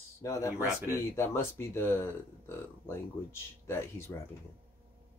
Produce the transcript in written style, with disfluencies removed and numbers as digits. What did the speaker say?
No, that must be the language that he's rapping in.